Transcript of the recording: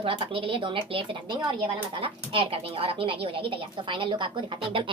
थोड़ा पकने के लिए 2 मिनट प्लेट से ढक देंगे और ये वाला मसाला ऐड कर देंगे और अपनी मैगी हो जाएगी तैयार। तो फाइनल लुक आपको दिखाते हैं एकदम।